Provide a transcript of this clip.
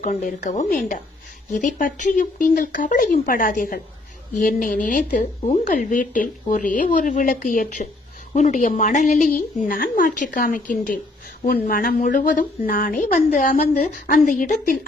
கொண்டிருக்கவும் வேண்டாம். இதை பற்றியும் நீங்கள் கவலையும் படாதீர்கள். என்னை நினைத்து உங்கள் வீட்டில் ஒரே ஒரு விளக்கு ஏற்று. உன்னுடைய மனநிலையை நான் மாற்றி காமிக்கின்றேன். உன் மனம் முழுவதும் நானே வந்து அமர்ந்து அந்த இடத்தில்.